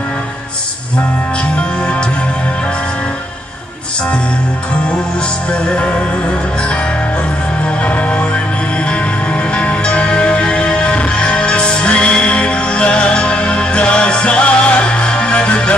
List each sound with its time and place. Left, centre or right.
5.5 s music: left
7.8 s music: left
9.9 s music: left